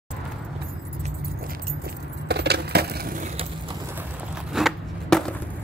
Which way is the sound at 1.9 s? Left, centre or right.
Right.